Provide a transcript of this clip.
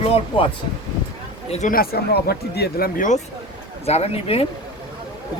অল্প আছে, এই জন্য আজকে আমরা অফারটি দিয়ে দিলাম ভিউয়ার্স, যারা নেবেন।